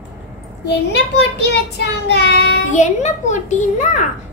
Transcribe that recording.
என்ன போட்டி வச்சாங்க? என்ன போட்டின்னா,